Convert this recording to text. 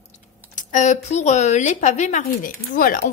Pour les pavés marinés. Voilà, on